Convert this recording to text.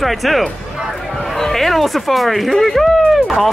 Right too. Animal Safari, here we go! All